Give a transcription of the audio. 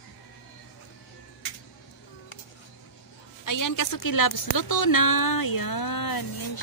Ayan, Kasuki Loves, luto na. Ayan, yan.